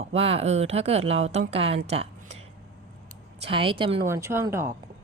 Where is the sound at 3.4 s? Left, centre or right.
Right.